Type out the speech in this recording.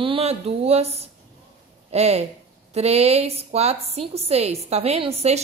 Uma, duas, 3, 4, 5, 6. Tá vendo? 6.